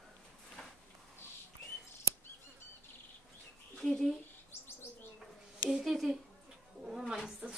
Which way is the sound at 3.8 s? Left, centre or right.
Centre.